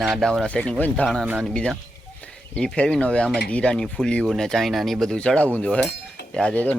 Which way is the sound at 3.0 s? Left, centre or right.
Centre.